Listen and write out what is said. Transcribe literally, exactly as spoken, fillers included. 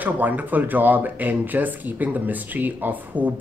A wonderful job in just keeping the mystery of who